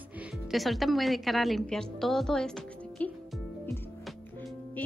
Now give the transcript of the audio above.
Entonces ahorita me voy a dedicar a limpiar todo esto que está aquí. Miren.